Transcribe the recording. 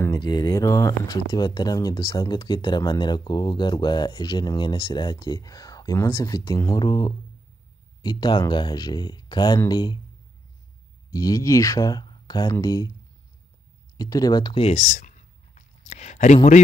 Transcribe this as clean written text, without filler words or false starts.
Rero inshuti bataramye dusanzwe twitaramanira ku rubuga rwa Eugene Mwene Siraki, uyu munsi mfite inkuru itangaje kandi yigisha kandi itureba twese. Hari inkuru.